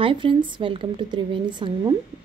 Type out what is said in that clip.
Hi friends, welcome to Triveni Sangamam.